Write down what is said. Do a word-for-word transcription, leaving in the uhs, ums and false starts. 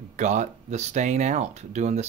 got the stain out doing the